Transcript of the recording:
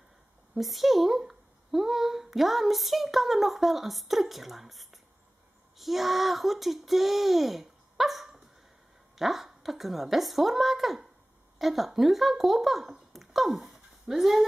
Misschien, ja, misschien kan er nog wel een strukje langs. Ja, goed idee. Waf. Ja, dat kunnen we best voormaken. En dat nu gaan kopen. Kom, we zijn